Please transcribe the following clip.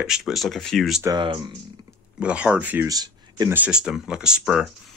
But it's like a fused, with a hard fuse in the system, like a spur.